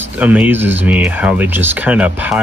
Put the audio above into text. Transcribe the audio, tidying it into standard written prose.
It amazes me how they just kind of pile.